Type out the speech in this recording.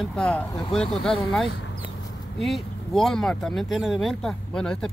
Se puede encontrar online. Y Walmart también tiene de venta. Bueno, este